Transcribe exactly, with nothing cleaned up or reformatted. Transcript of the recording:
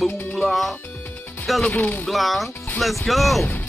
Moolah. Gullible Glass. Let's go.